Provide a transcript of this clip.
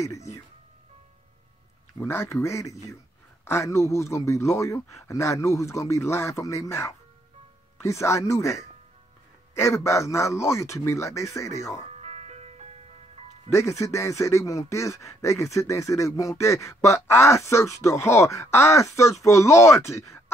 You. When I created you, I knew who's going to be loyal and I knew who's going to be lying from their mouth. He said, I knew that. Everybody's not loyal to me like they say they are. They can sit there and say they want this. They can sit there and say they want that. But I search the heart. I search for loyalty.